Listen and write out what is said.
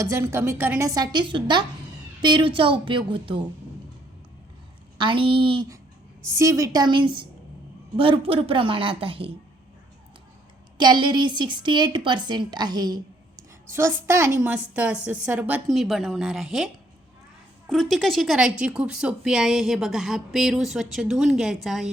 वजन कमी करण्यासाठी सुद्धा पेरूचा उपयोग होतो आणि सी विटॅमिन्स भरपूर प्रमाणात आहे. कॅलरी 68% आहे. स्वस्त आणि मस्त असं सरबत मी बनवणार आहे. कृती कशी करायची खूप सोपी आहे. हे बघा, हा पेरू स्वच्छ धुवून घ्यायचा आहे.